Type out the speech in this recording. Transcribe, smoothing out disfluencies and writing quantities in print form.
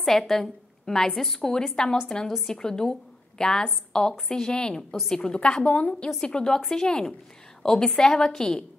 Seta mais escura está mostrando o ciclo do gás oxigênio, o ciclo do carbono e o ciclo do oxigênio. Observa que